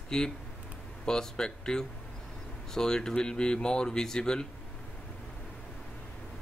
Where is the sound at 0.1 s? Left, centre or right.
Centre.